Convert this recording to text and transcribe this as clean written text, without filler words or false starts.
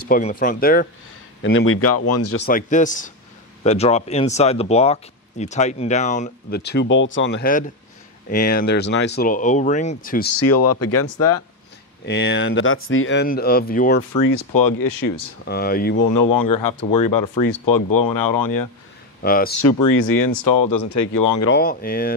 Plug in the front there. And then we've got ones just like this that drop inside the block. You tighten down the two bolts on the head, and there's a nice little O-ring to seal up against that. And that's the end of your freeze plug issues. You will no longer have to worry about a freeze plug blowing out on you. Super easy install, doesn't take you long at all. And